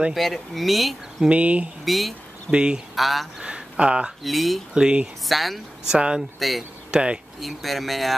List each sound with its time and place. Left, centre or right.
0.1 s speech: centre
1.3 s speech: right
1.9 s speech: centre
2.5 s speech: centre
3.0 s speech: centre
3.4 s a sound: centre
4.2 s speech: centre
4.7 s speech: centre
5.2 s speech: centre
5.9 s speech: centre
7.3 s speech: centre